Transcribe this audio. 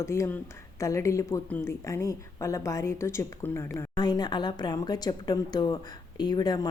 హృదయం తల్లడిల్లిపోతుంది అని వాళ్ళ భార్యతో చెప్పుకున్నాడు. ఆయన అలా ప్రేమగా చెప్పడంతో ఈవిడ.